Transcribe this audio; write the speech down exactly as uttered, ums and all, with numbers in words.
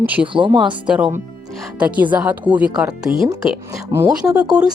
Чи фломастером. Такі загадкові картинки можна використовувати.